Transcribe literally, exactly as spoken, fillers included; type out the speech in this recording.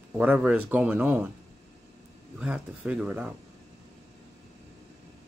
Whatever is going on, you have to figure it out.